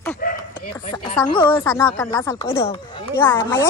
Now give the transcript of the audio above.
ಸಂಗು ಸಣ್ಣ ಹಾಕಂಡ್ಲ ಸ್ವಲ್ಪ ಇದು ಇವ. ಮಹೇಶ್.